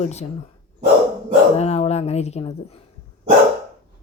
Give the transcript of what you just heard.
മേടിച്ചു. അതാണ് അവൾ അങ്ങനെ ഇരിക്കണത്.